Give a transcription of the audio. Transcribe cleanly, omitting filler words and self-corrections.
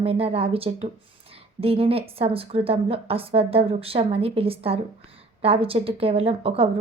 రావి చెట్టు. దీనినే సంస్కృతంలో అశ్వత్థ వృక్షం అని పిలుస్తారు. రావి చెట్టు కేవలం ఒక.